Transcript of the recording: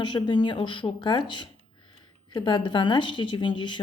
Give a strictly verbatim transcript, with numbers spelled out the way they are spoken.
Żeby nie oszukać, chyba dwanaście dziewięćdziesiąt.